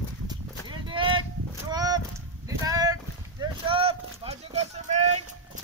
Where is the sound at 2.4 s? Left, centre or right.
Centre.